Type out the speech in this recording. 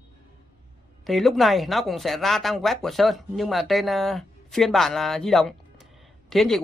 Thì lúc này nó cũng sẽ ra trang web của Sơn, nhưng mà trên phiên bản là di động. Thì anh chị.